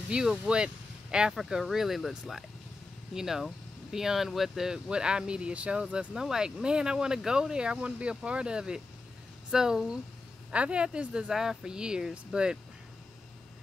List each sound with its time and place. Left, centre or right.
0.1 s speech: centre
1.6 s speech: centre